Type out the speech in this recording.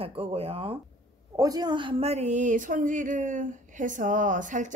할 거고요. 오징어 한 마리 손질을 해서 살짝.